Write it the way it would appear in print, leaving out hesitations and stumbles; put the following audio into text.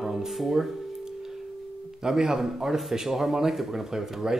We're on the 4. Now we have an artificial harmonic that we're going to play with the right